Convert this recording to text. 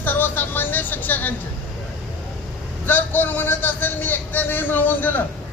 सर्वसामान्य शिक्षकांचे. जर कोण म्हणत असेल मी एकट्याने मिळवून दिलं.